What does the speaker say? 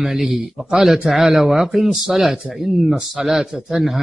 وقال تعالى: وأقم الصلاة إن الصلاة تنهى.